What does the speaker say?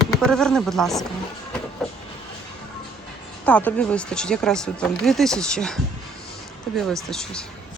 Ну, переверни, будь ласка. Та, тобі вистачить, якраз тут там 2000. Тобі вистачить.